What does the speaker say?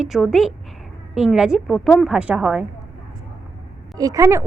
যদি ইংরাজি প্রথম ভাষা হয়। এখানে।